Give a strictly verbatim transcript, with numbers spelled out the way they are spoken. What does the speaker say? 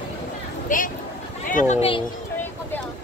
Go.